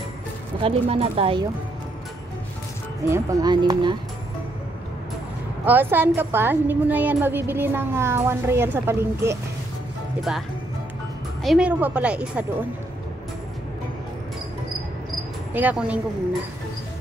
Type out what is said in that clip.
Nakalima na tayo. Ayan, pang-anim na. O, saan ka pa? Hindi mo na yan mabibili ng 1 riyal sa palengke. Diba? Ay, mayroon pa pala isa doon. Teka, kunin ko muna.